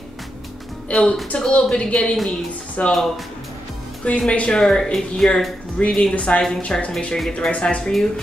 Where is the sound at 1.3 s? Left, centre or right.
Left.